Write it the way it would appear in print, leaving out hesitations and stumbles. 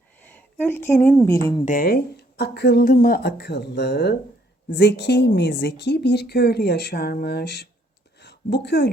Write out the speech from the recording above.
Ülkenin birinde akıllı mı akıllı, zeki mi zeki bir köylü yaşarmış. Bu köylü